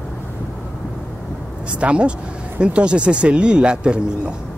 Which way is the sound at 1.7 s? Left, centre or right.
Centre.